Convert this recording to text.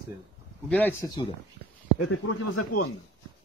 Убирайтесь отсюда. Это противозаконно.